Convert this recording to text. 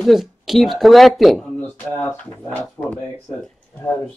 It just keeps collecting. I'm just asking. That's what makes it.